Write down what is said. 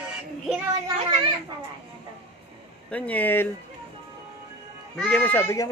Ginawan lang namin ang paraan na to. Daniel. Bigyan mo siya, bigyan mo.